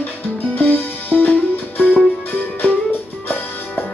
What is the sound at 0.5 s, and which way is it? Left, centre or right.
Music, left.